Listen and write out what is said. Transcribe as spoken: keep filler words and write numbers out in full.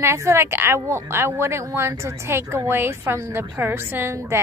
And I feel like I won't, I wouldn't want to take away from the person that.